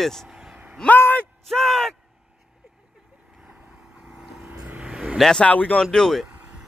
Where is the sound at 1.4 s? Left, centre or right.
Centre.